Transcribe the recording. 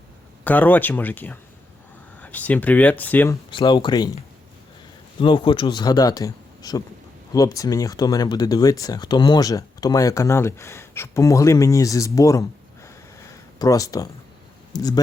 Короче, мужики. Всім привіт, всім слава Україні. Знов хочу згадати, щоб хлопці мені, хто мене буде дивитися, хто може, хто має канали, щоб помогли мені зі збором. Просто.